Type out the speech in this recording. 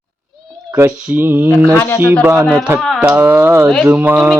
कशी नशिबान थट्टा. तुम्ही.